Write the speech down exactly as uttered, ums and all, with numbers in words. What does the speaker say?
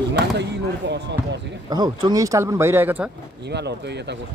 हिमाल त यिनीहरूको पर्छ क्या। हो, चोङ्गे स्टाइल पनि भइरहेको छ। हिमालहरू त यताको।